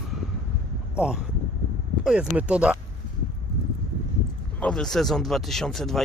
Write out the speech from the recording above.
O, to jest metoda. Nowy sezon 2020.